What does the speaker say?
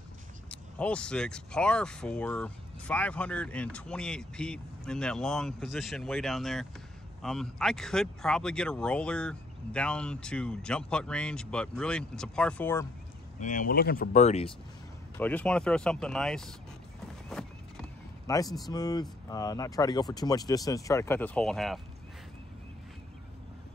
Hole 6, par 4, 528 feet in that long position way down there. I could probably get a roller down to jump putt range, but really it's a par 4 and we're looking for birdies. So I just want to throw something nice, nice and smooth, not try to go for too much distance, try to cut this hole in half.